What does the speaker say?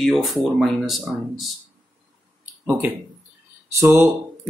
PO4 minus ions. Okay, so